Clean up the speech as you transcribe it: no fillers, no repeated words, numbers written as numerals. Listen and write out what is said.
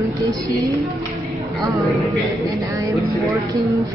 Keshi, and I am working.